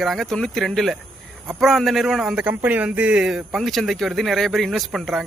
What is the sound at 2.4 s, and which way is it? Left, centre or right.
Speech, right.